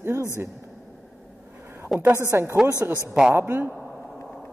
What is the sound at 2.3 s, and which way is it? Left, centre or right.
Speech, right.